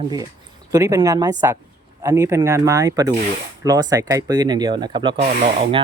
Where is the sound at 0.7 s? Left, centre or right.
Centre.